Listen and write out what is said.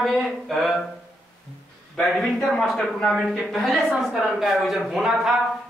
में badminton master tournament के पहले संस्करण का आयोजन होना था।